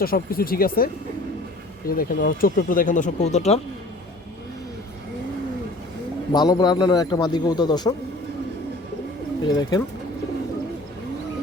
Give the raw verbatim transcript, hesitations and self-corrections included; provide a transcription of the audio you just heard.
সব কিছু ঠিক আছে। এই দেখেন, চোখ একটু দেখেন দর্শক কবুতরটার, ভালো ব্লাড লাইনের একটা মাদি কবুতর দর্শক। এই যে দেখেন।